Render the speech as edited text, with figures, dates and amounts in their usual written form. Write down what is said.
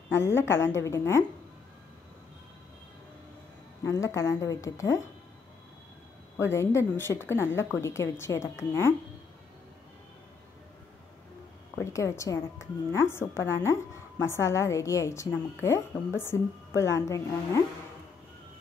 நல்லா கலந்து விடுங்க. நல்லா கலந்து விட்டுட்டு ஒரு 2 நிமிஷத்துக்கு நல்லா கொதிக்க வச்சு இறக்குங்க. கொதிக்க வச்சு இறக்குனீங்கன்னா சூப்பரான மசாலா ரெடி ஆயிடுச்சு நமக்கு. ரொம்ப சிம்பிளான.